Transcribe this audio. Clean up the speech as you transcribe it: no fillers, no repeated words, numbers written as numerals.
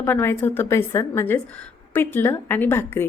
बनवायचं होतं बेसन, म्हणजेच पिठलं आणि भाकरी.